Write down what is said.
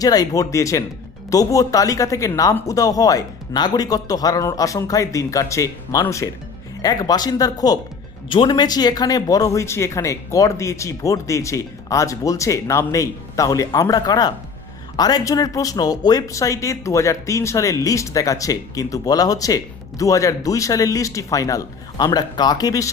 নিজেরাই ভোট দিয়েছেন, তবুও তালিকা থেকে নাম উধাও হওয়ায় নাগরিকত্ব হারানোর আশঙ্কায় দিন কাটছে মানুষের। এক বাসিন্দার ক্ষোভ, জন্মেছি এখানে, বড় হয়েছি এখানে, কর দিয়েছি, ভোট দিয়েছি, আজ বলছে নাম নেই, তাহলে আমরা কারা? আর একজনের প্রশ্ন, ওয়েবসাইটে 2003 সালের লিস্ট দেখাচ্ছে, কিন্তু বলা হচ্ছে 2002 সালের লিস্টই ফাইনাল। আমরা কাকে বিশ্বাস?